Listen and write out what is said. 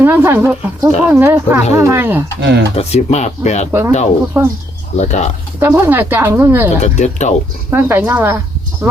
นั่นสั่นทุกคนเลยพระมาใหม่อ่ะ เออ กระซิบมา 89 แล้วก็ ก็เพิ่งอาจารย์ก็เนี่ย แล้วก็ 79 เพิ่นไปนั่งว่า